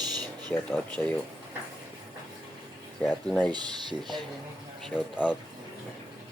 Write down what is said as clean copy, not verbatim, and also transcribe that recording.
Shout out sa iyo. Kay Ate Nice, shout out.